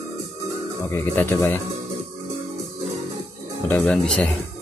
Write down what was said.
Oke, kita coba ya. Mudah-mudahan bisa ya.